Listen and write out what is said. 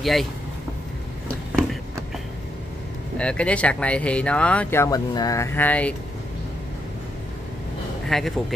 Dây. Cái đế sạc này thì nó cho mình hai cái phụ kiện.